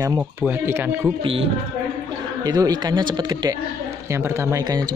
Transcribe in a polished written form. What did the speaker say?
Nyamuk buat ikan guppy itu ikannya cepet gede. Yang pertama ikannya.